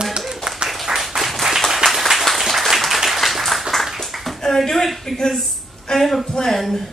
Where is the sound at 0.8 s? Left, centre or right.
Centre.